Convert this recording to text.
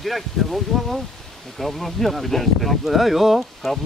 Direkt oldu bu. Kablosu yok bir de üstelik. Kablo ya yok. Kablo.